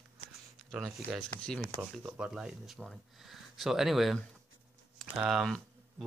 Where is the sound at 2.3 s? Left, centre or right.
Centre.